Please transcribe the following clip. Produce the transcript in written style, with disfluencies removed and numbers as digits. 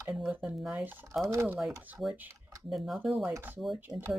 And with a nice other light switch and another light switch until